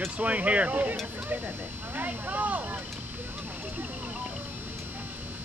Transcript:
Good swing here. All right, Cole.